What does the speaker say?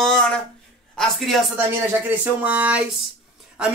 As crianças da mina já cresceu mais. A